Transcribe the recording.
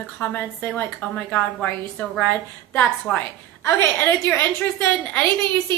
The comments saying like, oh my god, why are you so red? That's why. Okay, and if you're interested in anything you see